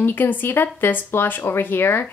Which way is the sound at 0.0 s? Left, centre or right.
Left.